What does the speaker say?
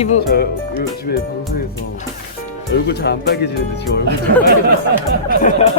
저 요즘에 방송에서 얼굴 잘 안 빨개지는데 지금 얼굴 잘 빨개졌어요.